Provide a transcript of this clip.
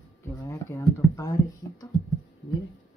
Que vaya quedando parejito. Miren.